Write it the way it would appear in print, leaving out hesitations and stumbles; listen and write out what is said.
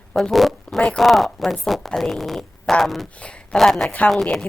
วันพุธไม่ก็วันศุกร์อะไรอย่างนี้ ตามตลาดนัดข้างโรงเรียนที่